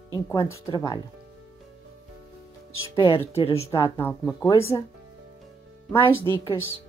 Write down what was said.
enquanto trabalham. Espero ter ajudado em alguma coisa. Mais dicas.